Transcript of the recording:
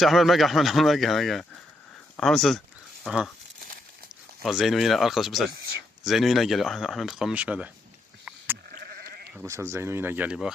Ahmet mege, Ahmet mege, mege. Ahmet siz. Aha. Ha, Zeyno yine arkadaş bu sefer. Zeyno yine geliyor. Ahmet kalmış mı da. Arkadaşlar, Zeyno yine geliyor bak.